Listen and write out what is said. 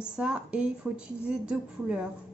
Ça, et il faut utiliser deux couleurs.